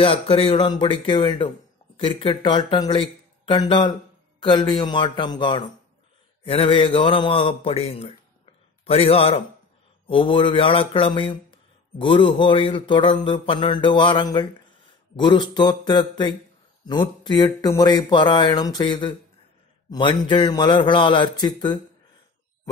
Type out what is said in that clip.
அக்கறையுடன் படிக்க வேண்டும். கிரிக்கெட் ஆட்டங்களை கண்டால் கல்வியும் ஆட்டம் காணும். எனவே கவனமாக படியுங்கள். பரிகாரம்: ஒவ்வொரு வியாழக்கிழமையும் குரு ஹோரையில் தொடர்ந்து 12 வாரங்கள் குரு ஸ்தோத்திரத்தை 108 முறை பாராயணம் செய்து மஞ்சள் மலர்களால் அர்ச்சித்து.